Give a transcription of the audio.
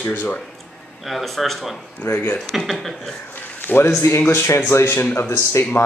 Resort? The first one. Very good. What is the English translation of the state motto?